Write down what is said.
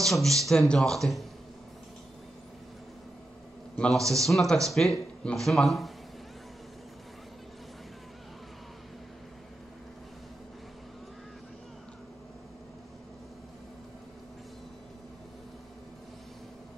Sur du système de rareté. Il m'a lancé son attaque spé, il m'a fait mal.